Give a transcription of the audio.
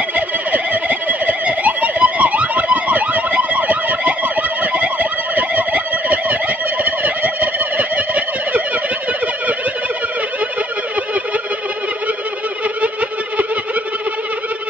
(no speech)